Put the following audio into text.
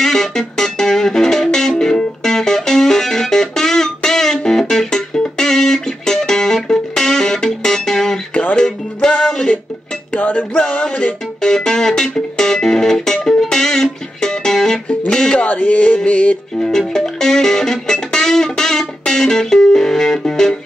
Gotta run with it, gotta run with it. You got it made.